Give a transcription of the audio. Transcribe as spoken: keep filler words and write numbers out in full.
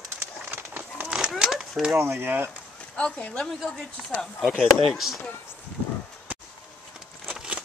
You want fruit? Fruit only yet. Okay, let me go get you some. Okay, thanks. Okay.